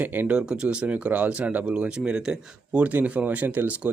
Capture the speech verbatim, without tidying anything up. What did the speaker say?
End వరకు చూస్తే మీకు రావాల్సిన డబ్బుల గురించి మీరైతే పూర్తి ఇన్ఫర్మేషన్ తెలుసుకోవచ్చు.